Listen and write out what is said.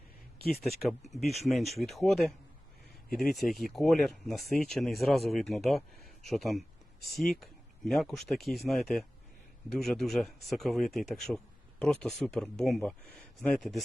Кісточка більш-менш відходить. І дивіться, який колір насичений. Зразу видно, да, що там сік, м'якуш такий, знаєте, дуже-дуже соковитий. Так що просто супер бомба. Знаєте,